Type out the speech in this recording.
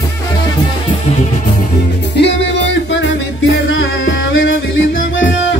Yo me voy para mi tierra a ver a mi linda güera.